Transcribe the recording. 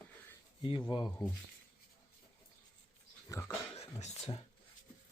І вагу. Так, ось це.